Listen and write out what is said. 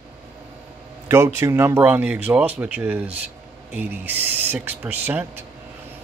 Go-to number on the exhaust, which is 86%.